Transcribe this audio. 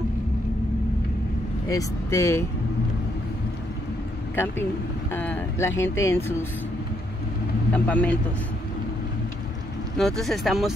Camping, la gente en sus campamentos. Nosotros estamos.